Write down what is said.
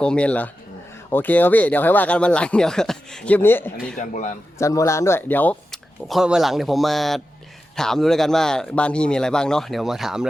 โกเมนเหรอ โอเคครับพี่ เดี๋ยวค่อยว่ากันวันหลังเดี๋ยว คลิปนี้ อันนี้จานโบราณ จันโบราณด้วย เดี๋ยวค่อยวันหลังเดี๋ยวผมมา ถามดูแล้วกันว่าบ้านพี่มีอะไรบ้างเนาะเดี๋ยวมาถาม